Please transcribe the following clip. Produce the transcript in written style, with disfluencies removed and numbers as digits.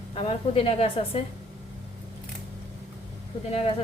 আমার পুদিনা গাছ আছে, পুদিনা গাছ।